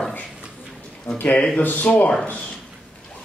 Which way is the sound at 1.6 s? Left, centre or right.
Left.